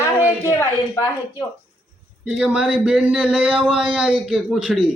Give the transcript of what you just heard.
પાહે કેવાય, એન પાહે કયો. એ કે મારી બેનને લઈ આવો અહીંયા, એ કે કુછડી.